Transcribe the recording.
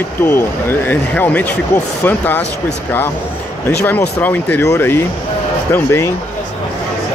Realmente ficou fantástico esse carro. A gente vai mostrar o interior aí também.